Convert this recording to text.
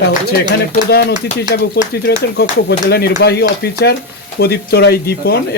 হচ্ছে এখানে প্রধান অতিথি হিসাবে উপস্থিত রয়েছেন কক্ষ উপজেলা নির্বাহী অফিসার প্রদীপ্ত রায় দীপন।